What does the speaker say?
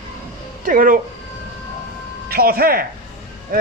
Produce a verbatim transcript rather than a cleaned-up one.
这个肉炒菜。